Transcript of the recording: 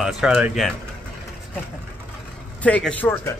Let's try that again. Take a shortcut.